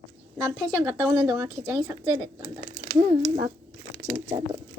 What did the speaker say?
난 펜션 갔다 오는 동안 계정이 삭제됐단다. 나 진짜 너.